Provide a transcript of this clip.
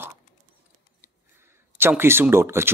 Trong khi xung đột ở